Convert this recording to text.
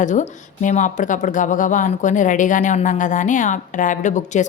మేము అప్పటికప్పుడు గబగబా అనుకొని రెడీగానే ఉన్నాం కదా అని ర్యాపిడో బుక్.